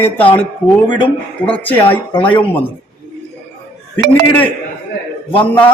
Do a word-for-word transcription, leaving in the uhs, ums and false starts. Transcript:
സമയത്താണ് കോവിഡും തുടർച്ചയായി പ്രളയവും വന്നത്. പിന്നീട് വന്ന.